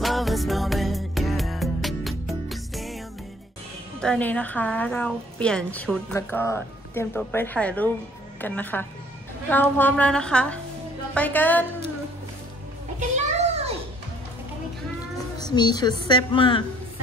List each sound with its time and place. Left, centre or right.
0.0 s music: centre
4.0 s a woman's voice: centre
13.1 s a sound: right
15.5 s a woman's voice: centre